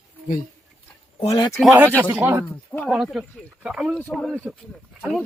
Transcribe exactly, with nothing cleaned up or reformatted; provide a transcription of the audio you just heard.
Call আছে, call হচ্ছে, call হচ্ছে, কল হচ্ছে। আমরা।